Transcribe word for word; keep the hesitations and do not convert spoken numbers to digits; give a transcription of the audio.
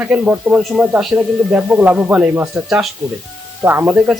থাকেন, বর্তমান সময় চাষিরা কিন্তু ব্যাপক লাভবান এই মাছটা চাষ করে। তো আমাদের কাছে।